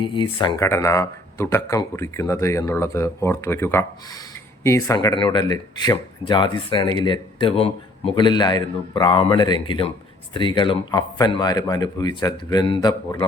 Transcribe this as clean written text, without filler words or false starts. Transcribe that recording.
ഈ സംഘടന തുടക്കം കുറിക്കുന്നത് എന്നുള്ളത് ഓർത്തു വയ്ക്കുക. ഈ സംഘടനയുടെ ലക്ഷ്യം ജാതി ശ്രേണിയിൽ ഏറ്റവും മുകളിലായിരുന്നു ബ്രാഹ്മണരെങ്കിലും സ്ത്രീകളും അഫന്മാരും അനുഭവിച്ച ദുരന്തപൂർണ്ണ.